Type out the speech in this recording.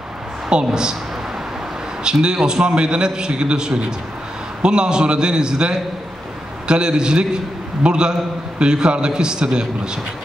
Olmasın. Şimdi Osman Bey de net bir şekilde söyledi. Bundan sonra Denizli'de galericilik burada ve yukarıdaki sitede yapılacak.